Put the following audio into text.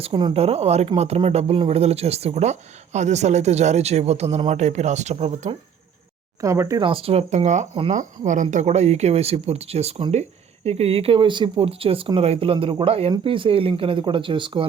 చేసుకుని ఉంటారో వారికి మాత్రమే డబ్బులను విడుదల చేస్తూ కూడా ఆదేశాలు అయితే జారీ చేయబోతుందన్నమాట ఏపీ రాష్ట్ర ప్రభుత్వం. కాబట్టి రాష్ట్ర వ్యాప్తంగా ఉన్న వారంతా కూడా ఈకేవైసీ పూర్తి చేసుకోండి. ఇక ఈకేవైసీ పూర్తి చేసుకున్న రైతులందరూ కూడా ఎన్పిసిఐ లింక్ అనేది కూడా చేసుకోవాలి.